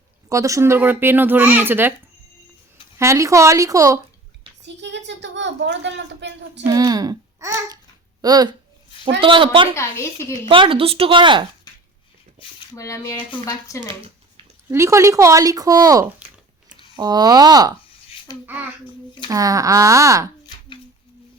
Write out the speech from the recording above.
কত সুন্দর করে পেনও ধরে নিয়েছে দেখ। হ্যাঁ, লিখো, অ লিখো। শিখে গেছে তো গো, বড়দের মতো পেন ধরছে। ও পড়তে পারো, পড়। অনেক আগেই শিখে গেছি। পড়, দুষ্টু করা। বলে আমি আর এখন বাচ্চা নাই। লিখো লিখো, অ লিখো, অ। হ্যাঁ, আ।